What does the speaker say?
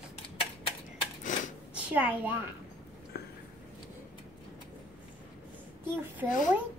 Try that. Do you feel it?